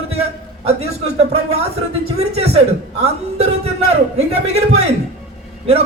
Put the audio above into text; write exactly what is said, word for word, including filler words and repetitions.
అది తీసుకొస్తే ప్రభు ఆశీర్వదించి విరిచేశాడు. అందరూ తిన్నారు, ఇంకా మిగిలిపోయింది. నేను.